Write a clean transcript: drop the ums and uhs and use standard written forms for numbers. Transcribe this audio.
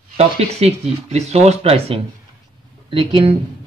Topic 6 जी, resource pricing. लेकिन।